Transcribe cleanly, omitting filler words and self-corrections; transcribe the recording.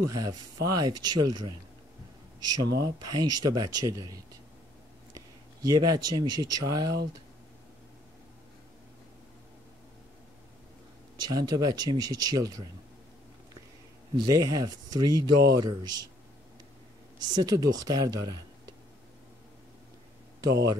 Have five children. شما پنج تا بچه دارید. یه بچه می‌شه child، چند تا بچه می‌شه children. They have three daughters. سه تا دختر دارند. Daughter.